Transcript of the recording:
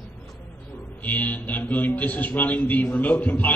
And I'm going, this is running the remote compiler.